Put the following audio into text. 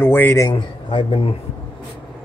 Waiting. I've been